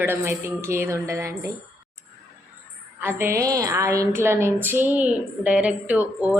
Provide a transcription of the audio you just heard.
అయితే ఇంకేది ఉండదండి. అదే ఆ ఇంట్లో నుంచి డైరెక్ట్.